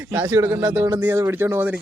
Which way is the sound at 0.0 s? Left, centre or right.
Right.